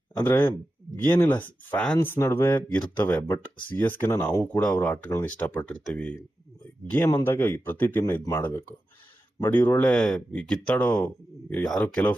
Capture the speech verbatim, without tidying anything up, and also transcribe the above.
ಅಂದರೆ ಏನಿಲ್ಲ, ಫ್ಯಾನ್ಸ್ ನಡುವೆ ಇರ್ತವೆ. But C S ಕೆನ ನಾವು ಕೂಡ ಅವ್ರ ಆಟಗಳನ್ನ ಇಷ್ಟಪಟ್ಟಿರ್ತೀವಿ. ಗೇಮ್ ಅಂದಾಗ ಈ ಪ್ರತಿ ಟೀಮ್ನ ಇದು ಮಾಡಬೇಕು. ಬಟ್ ಇವ್ರೊಳ್ಳೆ ಈ ಕಿತ್ತಾಡೋ ಯಾರೋ ಕೆಲವು.